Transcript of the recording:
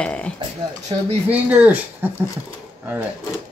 I got chubby fingers. All right.